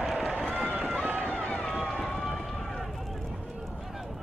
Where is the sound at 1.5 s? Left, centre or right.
Centre.